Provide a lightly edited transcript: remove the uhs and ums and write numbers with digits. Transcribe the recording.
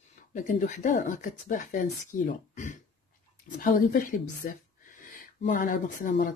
ولكن وحده كتباع فيها نص كيلو، سبحان الله ما فيهاش حليب بزاف. ما غنعاود نغسلها مرة.